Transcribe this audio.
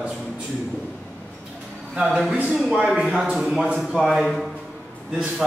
Root 2. Now the reason why we had to multiply this